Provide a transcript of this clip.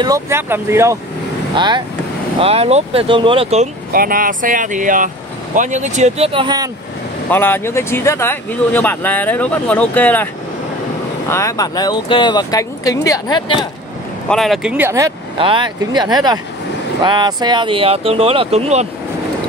Lốp dép làm gì đâu. Đấy. Đấy, lốp thì tương đối là cứng. Còn xe thì có những cái chi tiết nó han hoặc là những cái chi tiết đấy, ví dụ như bản lề đấy nó vẫn còn ok này. Đấy, bản lề ok và cánh kính điện hết nhá. Con này là kính điện hết. Đấy, kính điện hết rồi. Và xe thì tương đối là cứng luôn.